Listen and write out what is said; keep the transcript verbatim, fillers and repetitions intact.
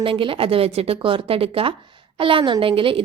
ഉണ്ടെങ്കിൽ അത് വെച്ചിട്ട് കോർത്തെടുക്കുക, അല്ലാന്നുണ്ടെങ്കിൽ.